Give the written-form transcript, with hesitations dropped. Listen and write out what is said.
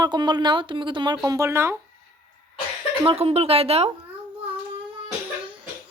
তোমার কম্বল নাও, তুমি কি তোমার কম্বল নাও, তোমার কম্বল গায়ে দাও।